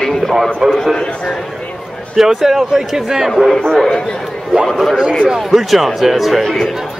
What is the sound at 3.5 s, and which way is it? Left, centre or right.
Speech, centre.